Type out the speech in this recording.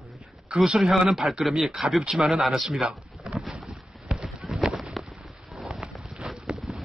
그곳으로 향하는 발걸음이 가볍지만은 않았습니다.